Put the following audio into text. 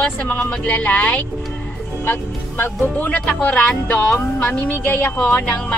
Sa mga magla-like, magbubunot ako random, mamimigay ako ng